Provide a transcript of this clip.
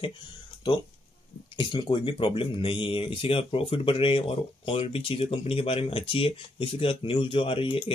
तो इसमें कोई भी प्रॉब्लम नहीं है। इसी के साथ प्रॉफिट बढ़ रहे हैं और भी चीज़ें कंपनी के बारे में अच्छी है। इसी के साथ न्यूज़ जो आ रही है।